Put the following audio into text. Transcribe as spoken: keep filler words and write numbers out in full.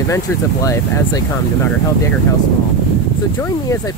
Adventures of life as they come, no matter how big or how small. So join me as I